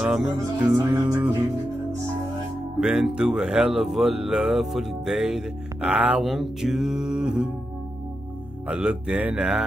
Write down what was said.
Coming through. Been through a hell of a love for the day that I want you. I looked in the